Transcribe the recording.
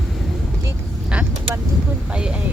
ที่ ฮะ วันที่ขึ้นไปไอ